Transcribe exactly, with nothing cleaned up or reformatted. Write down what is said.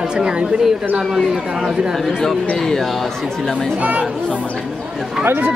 नि हामी पनि एउटा नर्मली एउटा हजुरहरू हामी जबकै सिलसिलामै छौँ आजसम्म होइन। अहिले चाहिँ।